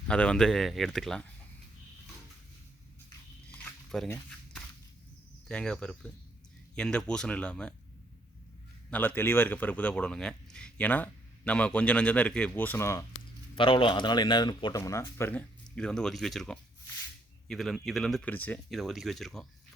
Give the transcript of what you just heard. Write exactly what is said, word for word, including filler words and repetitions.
அதை வந்து எடுத்துக்கலாம். பாருங்கள், தேங்காய் பருப்பு எந்த பூசணும் இல்லாமல் நல்லா தெளிவாக இருக்க பருப்பு தான் போடணுங்க. ஏன்னா நம்ம கொஞ்சம் நஞ்சம் தான் இருக்குது பூசணம், பரவாயில்ல, அதனால் என்னதுன்னு போட்டோம்னா பாருங்கள், இது வந்து ஒதுக்கி வச்சுருக்கோம். இதில் இதுலேருந்து பிரித்து இதை ஒதுக்கி வச்சுருக்கோம்.